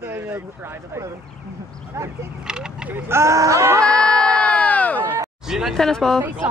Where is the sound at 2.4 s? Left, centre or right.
Centre.